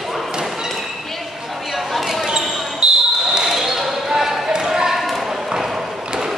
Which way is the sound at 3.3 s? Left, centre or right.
Centre.